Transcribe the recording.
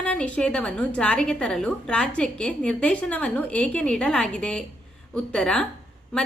ನಿಷೇಧವನ್ನು ಜಾರಿಗೆ ತರಲು ರಾಜ್ಯಕ್ಕೆ ನಿರ್ದೇಶನವನ್ನು ಏಕೆ ನೀಡಲಾಗಿದೆ? ಉತ್ತರ.